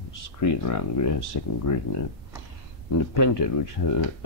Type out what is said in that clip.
screen around the grid, has a second grid in it, and a pentad, which has